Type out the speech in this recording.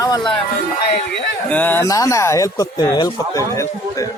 না না, হেল্প করতে হবে, হেল্প করতে হবে, হেল্প করতে হবে।